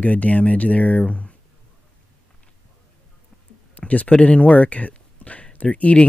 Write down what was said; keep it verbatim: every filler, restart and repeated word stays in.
Good damage. They're just putting in work. They're eating.